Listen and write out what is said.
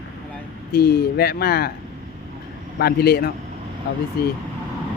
อะไร ที่แวะมา บ้านพี่เละเนาะเขาพี่ซี